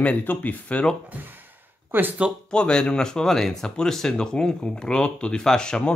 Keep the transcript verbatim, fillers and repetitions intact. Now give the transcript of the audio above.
Emerito Piffero, questo può avere una sua valenza, pur essendo comunque un prodotto di fascia molto